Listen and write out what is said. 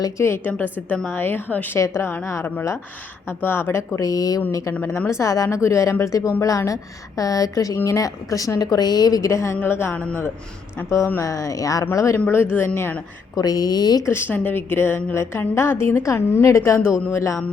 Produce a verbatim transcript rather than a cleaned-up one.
ഏറ്റവും പ്രസിദ്ധമായ ക്ഷേത്രമാണ് ആറന്മുള. അപ്പോൾ അവിടെ കുറേ ഉണ്ണിക്കണ്ണന്മാർ. നമ്മൾ സാധാരണ ഗുരുവായൂരമ്പലത്തിൽ പോകുമ്പോഴാണ് കൃഷി ഇങ്ങനെ കൃഷ്ണന്റെ കുറേ വിഗ്രഹങ്ങൾ കാണുന്നത്. അപ്പം ആറന്മുള വരുമ്പോഴും ഇത് തന്നെയാണ്, കുറേ കൃഷ്ണന്റെ വിഗ്രഹങ്ങൾ കണ്ടാൽ അതിൽ നിന്ന് കണ്ണെടുക്കാൻ തോന്നില്ല.